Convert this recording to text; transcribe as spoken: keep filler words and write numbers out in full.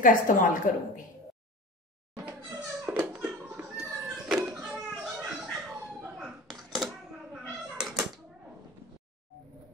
का इस्तेमाल करूंगी।